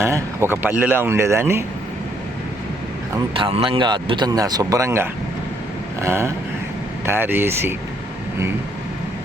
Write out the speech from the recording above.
ఒక పల్లెలా ఉండేదాన్ని అంత అందంగా, అద్భుతంగా, శుభ్రంగా తయారు చేసి.